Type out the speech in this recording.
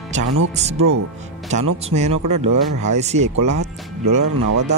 චනුක්ස් bro. චනුක්ස් මේ වෙනකොට dollar 611ත් dollar.